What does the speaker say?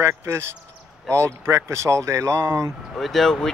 Breakfast all day long. We do.